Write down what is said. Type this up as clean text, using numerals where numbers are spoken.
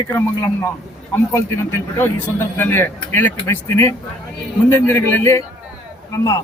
ಕಾರ್ಯಕ್ರಮಗಳನ್ನು ಹಮ್ಮಿಕೊಳ್ತೀವಿ ಅಂತ ಹೇಳ್ಬಿಟ್ಟು ಈ ಸಂದರ್ಭದಲ್ಲಿ ಹೇಳಕ್ಕೆ ಬಯಸ್ತೀನಿ. ಮುಂದಿನ ದಿನಗಳಲ್ಲಿ ನಮ್ಮ.